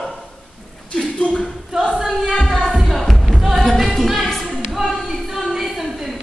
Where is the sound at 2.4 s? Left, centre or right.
Centre.